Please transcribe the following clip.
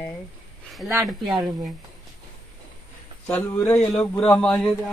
लाड प्यार में। चल बुरे ये लोग बुरा मान।